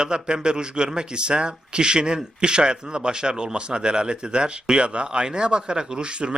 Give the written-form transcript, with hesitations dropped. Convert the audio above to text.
Rüyada pembe ruj görmek ise kişinin iş hayatında başarılı olmasına delalet eder. Rüyada aynaya bakarak ruj sürmek